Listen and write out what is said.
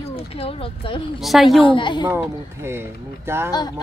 Sa yug. Mauj, Moos Them, Moos Cab.